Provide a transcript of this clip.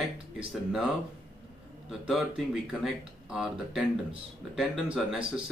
Is the nerve. The third thing we connect are the tendons. The tendons are necessary.